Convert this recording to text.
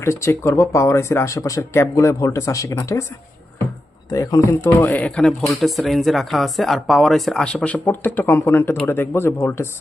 Check করব পাওয়ার আইসির আশেপাশের ক্যাপগুলোয় ভোল্টেজ আসে কিনা, ঠিক আছে। তো এখন কিন্তু এখানে ভোল্টেজ রেঞ্জে রাখা আছে, আর পাওয়ার আইসির আশেপাশে প্রত্যেকটা কম্পোনেন্টে ধরে দেখবো যে ভোল্টেজ।